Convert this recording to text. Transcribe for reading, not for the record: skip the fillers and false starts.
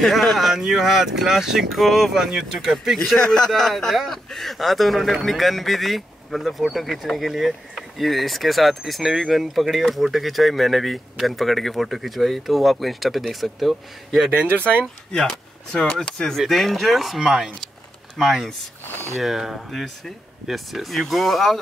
Yeah, and you had Kalashnikov and you took a picture with that, yeah? हाँ, तो उन्होंने अपनी gun भी दी, मतलब फोटो खींचने के लिए। ये इसके साथ इसने भी गन पकड़ी और फोटो खिंचवाई, मैंने भी गन पकड़ के फोटो खिंचवाई। तो वो आपको इंस्टा पे देख सकते हो। ये danger sign? Yeah, so it says dangerous mines. Yeah. Do you see? Yes. You go out.